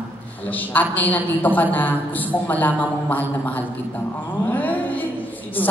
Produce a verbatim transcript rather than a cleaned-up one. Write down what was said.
Alas siya. At ngayon nandito ka na, gusto kong malaman mong mahal na mahal kita. Ay.